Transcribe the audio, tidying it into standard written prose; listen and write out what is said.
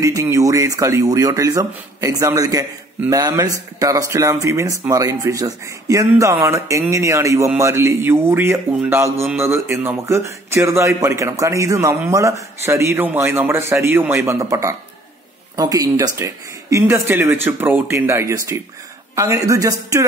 Urea is called ureotelism. Example ഇതൊക്കെ mammals, terrestrial amphibians, marine fishes. എന്താണ്, എങ്ങനെയാണ് ഇവന്മാരിൽ urea ഉണ്ടാകുന്നത് എന്ന് നമുക്ക് ചെറുതായി പഠിക്കണം. കാരണം ഇത് നമ്മളെ ശരീരവുമായി, നമ്മുടെ ശരീരവുമായി ബന്ധപ്പെട്ടാണ്. ഓക്കെ, ഇൻഡസ്ട്രിയിൽ വെച്ച് പ്രോട്ടീൻ ഡൈജസ്റ്റ് ചെയ്യും. അങ്ങനെ ഇത് ജസ്റ്റ് ഒരു